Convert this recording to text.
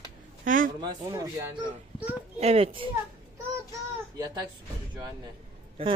He? Normal süpürge anne. Evet. Yatak süpürücü anne.